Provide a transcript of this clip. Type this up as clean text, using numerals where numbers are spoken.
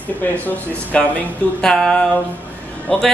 Pesos is coming to town. Okay.